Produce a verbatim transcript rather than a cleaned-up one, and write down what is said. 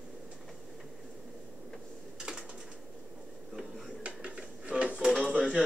所所得税线。